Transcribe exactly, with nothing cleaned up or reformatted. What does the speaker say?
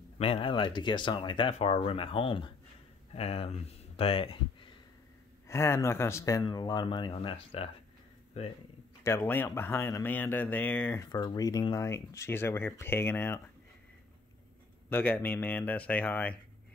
Man, I'd like to get something like that for our room at home. Um, but I'm not gonna spend a lot of money on that stuff. But got a lamp behind Amanda there for a reading light. She's over here pigging out. Look at me, Amanda. Say hi.